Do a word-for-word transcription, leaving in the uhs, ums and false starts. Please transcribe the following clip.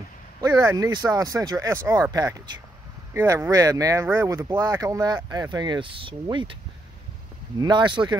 Look at that Nissan Sentra S R package. Look at that red, man. Red with the black on that. That thing is sweet. Nice looking.